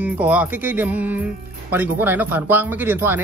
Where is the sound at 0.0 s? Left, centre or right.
Centre.